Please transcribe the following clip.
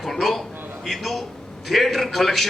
ಇದು theatre collection.